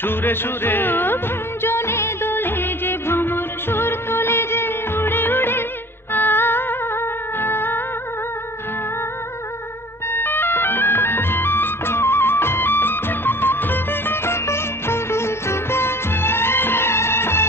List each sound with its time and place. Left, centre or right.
0.0 s music: left
10.1 s music: left